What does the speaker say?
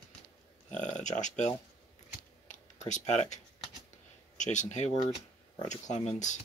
Josh Bell, Chris Paddack, Jason Heyward, Roger Clemens,